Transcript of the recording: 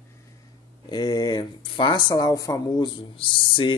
Faça lá o famoso C.